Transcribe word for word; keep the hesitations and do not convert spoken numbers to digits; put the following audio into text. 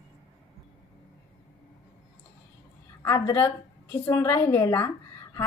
अद्रक खिसून राहिलेला हा.